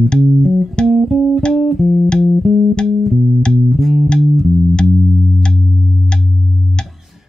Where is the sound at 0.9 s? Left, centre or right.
Centre.